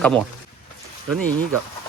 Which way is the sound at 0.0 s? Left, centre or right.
Centre.